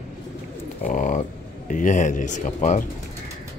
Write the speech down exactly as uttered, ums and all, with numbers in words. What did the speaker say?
और ये है जी इसका पर।